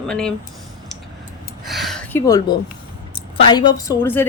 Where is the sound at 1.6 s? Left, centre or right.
Centre.